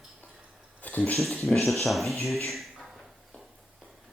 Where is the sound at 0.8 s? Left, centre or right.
Left.